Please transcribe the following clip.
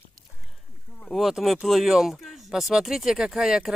Вот мы плывем. Посмотрите, какая красота.